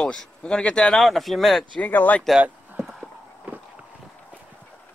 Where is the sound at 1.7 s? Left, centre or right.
Left.